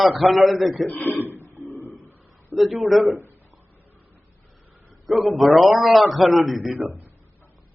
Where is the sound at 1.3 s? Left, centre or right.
Left.